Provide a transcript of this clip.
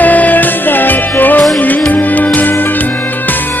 And die for you.